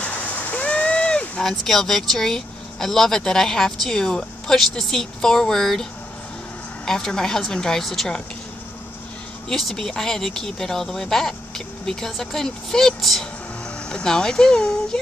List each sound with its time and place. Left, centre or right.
0.4 s a sound: left
1.4 s speech: centre
6.9 s speech: centre
9.5 s speech: centre
13.8 s speech: centre